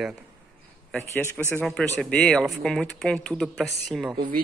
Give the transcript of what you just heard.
Aqui acho que vocês vão perceber, ela ficou muito pontuda pra cima, ó.